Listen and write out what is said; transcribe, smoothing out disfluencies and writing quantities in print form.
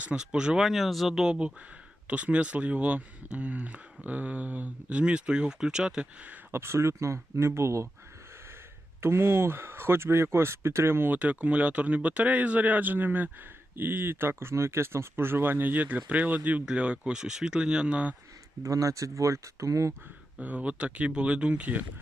На споживання за добу, то смисл його, змісту його включати абсолютно не було. Тому хоч би якось підтримувати акумуляторні батареї зарядженими, і також, ну, якесь там споживання є для приладів, для якогось освітлення на 12 вольт. Тому от такі були думки.